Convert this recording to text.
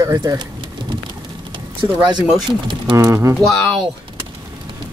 Right there. See the rising motion? Mm-hmm. Wow.